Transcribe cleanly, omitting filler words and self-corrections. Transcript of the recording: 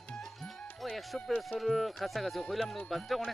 ও 100 বছরের কাছাকাছি কইলাম, বাজারটা অনেক।